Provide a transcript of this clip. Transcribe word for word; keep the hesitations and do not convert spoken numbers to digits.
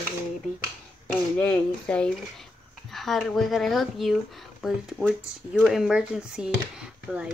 Baby. And then you say, how do, what can I help you? What, what's your emergency? Like.